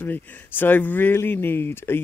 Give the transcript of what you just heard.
Me. So I really need a